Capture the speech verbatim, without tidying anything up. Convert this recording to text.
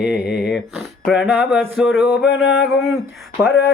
പ്രണവസ്വരൂപനാകും പര.